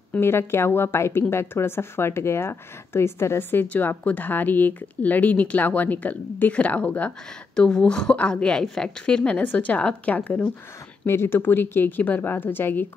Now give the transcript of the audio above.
मेरा क्या हुआ, पाइपिंग बैग थोड़ा सा फट गया, तो इस तरह से जो आपको धारी एक लड़ी निकला हुआ दिख रहा होगा तो वो आ गया इफेक्ट। फिर मैंने सोचा अब क्या करूं, मेरी तो पूरी केक ही बर्बाद हो जाएगी।